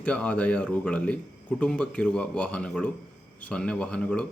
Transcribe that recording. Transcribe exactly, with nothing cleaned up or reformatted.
ಆದಾಯ ರೂಗಳಲ್ಲಿ ಕುಟುಂಬಕ್ಕಿರುವ ವಾಹನಗಳು ಸೊನ್ನೆ ವಾಹನಗಳು.